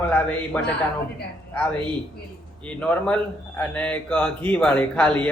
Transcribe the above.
આવે એ બટેટાનું આવે ઈ નોર્મલ અને એક ઘી વાળી ખાલી.